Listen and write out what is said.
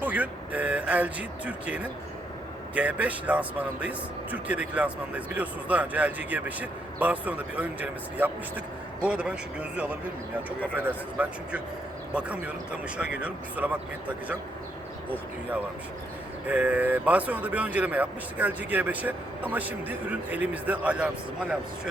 Bugün LG Türkiye'nin G5 lansmanındayız. Türkiye'deki lansmanındayız. Biliyorsunuz daha önce LG G5'i Barcelona'da bir ön incelemesini yapmıştık. Bu arada ben şu gözlüğü alabilir miyim ya? Çok affedersiniz. Ben çünkü bakamıyorum. Tam ışığa geliyorum. Kusura bakmayın, takacağım. Oh, dünya varmış. Barcelona'da bir önceleme yapmıştık LG G5'e ama şimdi ürün elimizde alarmsız alarmsız. Şöyle.